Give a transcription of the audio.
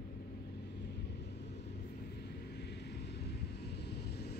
(no speech)